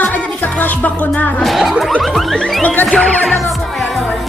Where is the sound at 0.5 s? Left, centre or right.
Left.